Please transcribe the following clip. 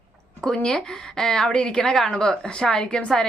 കുഞ്ഞ് അവിടെ ഇരിക്കണ കാണുമ്പോൾ ഷാരിക്കും.